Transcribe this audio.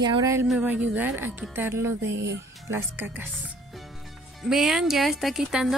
Y ahora él me va a ayudar a quitarlo de las cacas. Vean, ya está quitando.